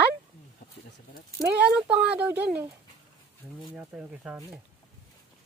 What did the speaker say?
Hapdi na sa balat. May ano pa nga daw dyan eh. Ganyan yata yung kisame.